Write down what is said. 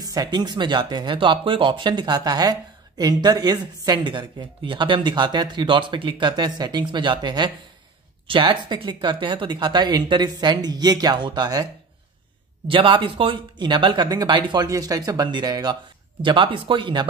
Settings में जाते हैं तो आपको एक ऑप्शन दिखाता है enter is send करके। तो यहाँ पे हम दिखाते हैं, 3 डॉट्स पे क्लिक करते हैं, सेटिंग्स में जाते हैं, चैट्स पे क्लिक करते हैं तो दिखाता है enter is send. ये क्या होता है? जब आप इसको इनेबल कर देंगे बाय डिफॉल्ट ये इस टाइप से बंद ही रहेगा। जब आप इसको इनेबल